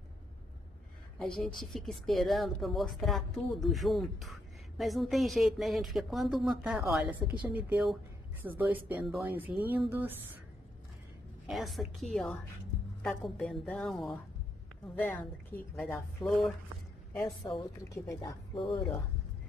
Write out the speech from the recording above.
A gente fica esperando para mostrar tudo junto, mas não tem jeito, né, gente? Porque quando uma tá... Olha, essa aqui já me deu esses dois pendões lindos. Essa aqui, ó, tá com pendão, ó. Tá vendo aqui que vai dar flor? Essa outra aqui vai dar flor, ó.